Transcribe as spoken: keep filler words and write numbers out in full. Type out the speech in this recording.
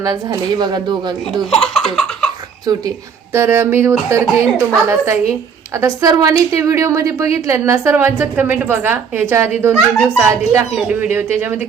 झाले. हे बघा, दोघां दोघ चोटी. तर मी उत्तर देईन तुम्हाला ताई. आता सर्वांनी ते व्हिडिओमध्ये बघितले ना, सर्वांचं कमेंट बघा. ह्याच्या आधी दोन तीन दिवसाआधी टाकलेले व्हिडिओ, त्याच्यामध्ये.